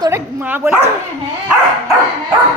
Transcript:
তোর মা বলেছে।